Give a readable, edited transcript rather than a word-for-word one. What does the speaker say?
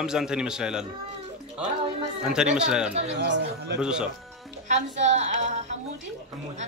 ሐምዛ አንተን ይመስላል ይላሉ። አንተን ይመስላል ይላሉ ብዙ ሰው። ሐምዛ ሐሙዲ።